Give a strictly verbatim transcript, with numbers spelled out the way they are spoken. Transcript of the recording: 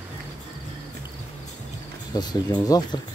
Сейчас идем завтракать.